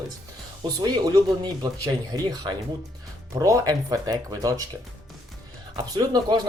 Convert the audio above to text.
У своїй улюбленій блокчейн-грі Honeywood про NFT квиточки. Абсолютно кожна.